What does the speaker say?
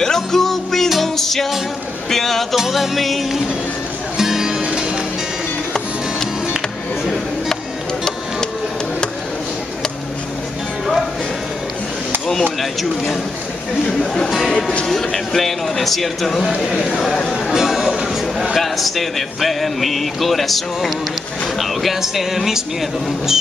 Pero Cupido se apiadó de mí. Como la lluvia en pleno desierto, mojaste de fe mi corazón, ahogaste mis miedos.